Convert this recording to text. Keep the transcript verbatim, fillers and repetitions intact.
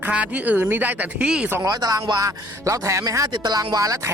คาที่อื่นนี่ได้แต่ที่ สองร้อย ตารางวา เราแถมไปห้าสิบ ตารางวาและแถ